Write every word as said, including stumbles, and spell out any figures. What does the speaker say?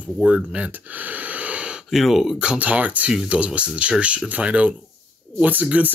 Word meant. You know, come talk to those of us in the church and find out what's a good